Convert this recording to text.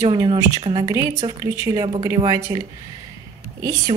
Ждем немножечко нагреется, включили обогреватель. И сегодня